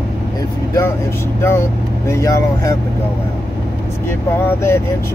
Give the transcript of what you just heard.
If she don't, then y'all don't have to go out. Skip all that.